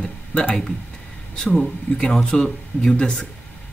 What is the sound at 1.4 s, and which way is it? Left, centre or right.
Speech, centre.